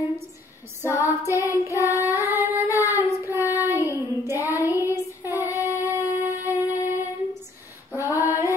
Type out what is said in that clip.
were soft and kind when I was crying. Daddy's hands were hard.